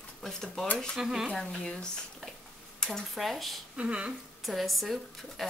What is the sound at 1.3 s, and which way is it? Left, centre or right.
Speech, centre.